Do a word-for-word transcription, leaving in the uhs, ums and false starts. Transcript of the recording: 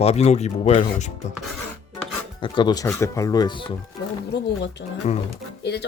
마비노기 모바일 하고 싶다. 아까도 잘 때 발로 했어. 너가 물어보고 갔잖아. 응. 이제.